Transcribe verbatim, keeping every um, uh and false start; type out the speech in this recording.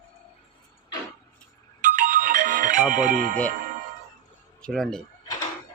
సఫా పొడి ఇదే చూడండి.